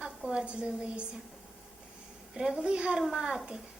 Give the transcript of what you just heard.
Акорд злилися. Ревли гармати.